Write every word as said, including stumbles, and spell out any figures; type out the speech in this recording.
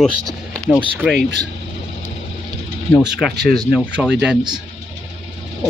Rust, no scrapes, no scratches, no trolley dents.